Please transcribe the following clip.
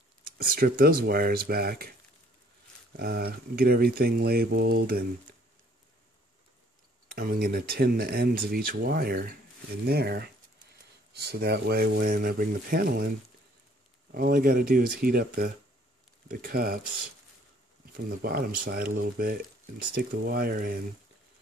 Strip those wires back, get everything labeled, and I'm going to tin the ends of each wire in there, so that way when I bring the panel in, all I got to do is heat up the cups from the bottom side a little bit and stick the wire in.